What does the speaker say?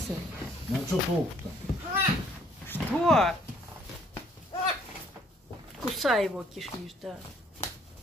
Ну а что толку-то? Что? Кусай его, кишмиш, да.